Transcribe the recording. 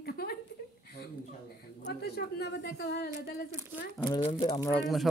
কত স্বপ্ন আবার দেখা ভালো তাহলে ছোট্ট। আমরা।